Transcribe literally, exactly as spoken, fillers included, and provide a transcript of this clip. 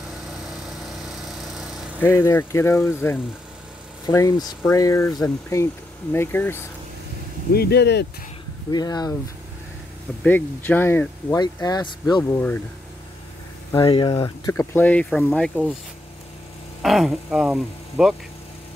Hey there, kiddos and flame sprayers and paint makers. We did it! We have a big giant white ass billboard. I uh, took a play from Michael's um, book.